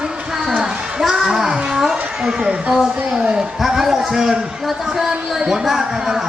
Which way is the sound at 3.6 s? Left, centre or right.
Centre.